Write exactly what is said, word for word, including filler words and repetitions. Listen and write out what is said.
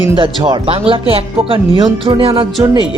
In the ঝড়। বাংলাকে এক প্রকার নিয়ন্ত্রণে আনার জন্যই।